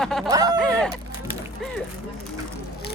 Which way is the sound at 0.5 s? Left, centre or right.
Centre.